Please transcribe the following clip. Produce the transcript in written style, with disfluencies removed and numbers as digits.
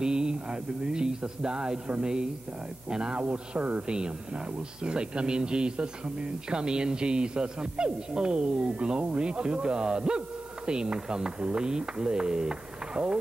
I believe Jesus died for me, and I will serve him. And I will serve Say, come in, Jesus. Come in, Jesus. Come in, Jesus. Come in, Jesus. Oh, glory to God. Loose him completely. Oh.